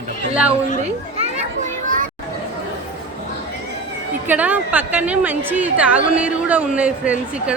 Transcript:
ఇలా ఉంది. ఇక్కడ పక్కనే మంచి తాగునీరు కూడా ఉన్నాయి ఫ్రెండ్స్. ఇక్కడ.